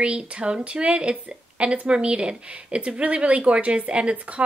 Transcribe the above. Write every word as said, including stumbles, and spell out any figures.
Tone to it. It's and it's more muted. It's really, really gorgeous, and it's called